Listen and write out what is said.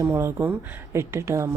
മുളകും ഇട്ടിട്ട് നമ്മൾ.